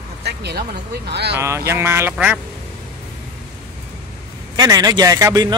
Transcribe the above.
Tắt nhiều lắm mình không có biết nổi đâu. Yanmar lắp ráp. Cái này nó về cabin nó.